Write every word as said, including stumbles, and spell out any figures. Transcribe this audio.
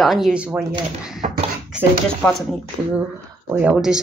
Unused one yet, because I just bought some new glue. Wait, I will do.